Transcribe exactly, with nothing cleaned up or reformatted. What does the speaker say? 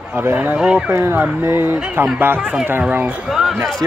of it. And I'm hoping I may come back sometime around next year.